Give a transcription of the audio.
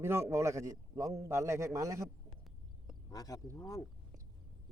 พี่น้องเบาแล้วก็จิลองบานแรกแหกมันเลยครับ มาครับพี่น้อง